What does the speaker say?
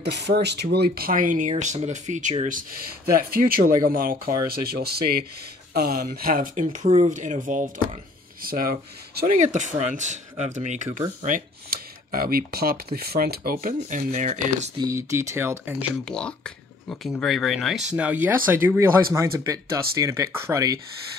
The first to really pioneer some of the features that future LEGO model cars, as you'll see, have improved and evolved on. So starting at the front of the Mini Cooper, right? We pop the front open, and there is the detailed engine block, looking very, very nice. Now, yes, I do realize mine's a bit dusty and a bit cruddy.